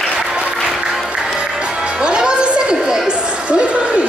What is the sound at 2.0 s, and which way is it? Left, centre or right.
Chatter, right.